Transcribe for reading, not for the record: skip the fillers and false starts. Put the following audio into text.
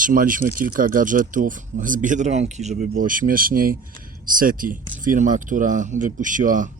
Otrzymaliśmy kilka gadżetów z Biedronki, żeby było śmieszniej. Seti, firma, która wypuściła